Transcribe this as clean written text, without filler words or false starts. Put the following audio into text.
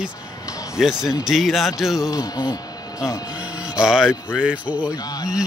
Yes, indeed I do. I pray for